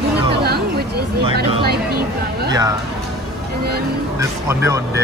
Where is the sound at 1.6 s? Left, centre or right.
Right.